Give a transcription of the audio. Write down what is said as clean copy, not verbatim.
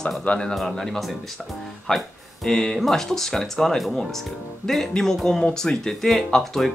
たが、残念ながらなりませんでした。はい。まあ一つしかね使わないと思うんですけれども。で、リモコンもついてて、aptX。